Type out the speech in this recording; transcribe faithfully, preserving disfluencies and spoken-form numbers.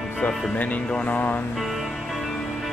Stuff fermenting going on.